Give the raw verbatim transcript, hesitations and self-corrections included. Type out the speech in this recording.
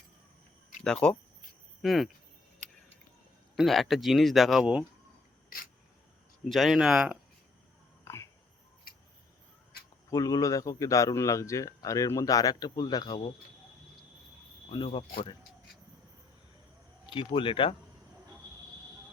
দেখো, হুম, একটা জিনিস দেখাবো, জানি না ফুলগুলো দেখো কি দারুণ লাগছে। আর এর মধ্যে আর একটা ফুল দেখাবো, অনুভব করে কি ফুল এটা।